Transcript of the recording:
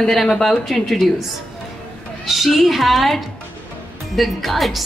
That I'm about to introduce, she had the guts.